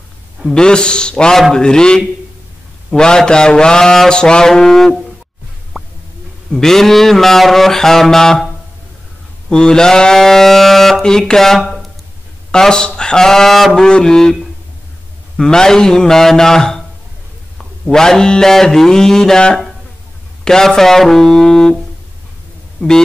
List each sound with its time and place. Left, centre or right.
0.6 s speech: centre
5.7 s a sound: centre
6.5 s speech: centre
9.5 s speech: centre
15.3 s speech: centre
17.8 s speech: centre
22.8 s speech: centre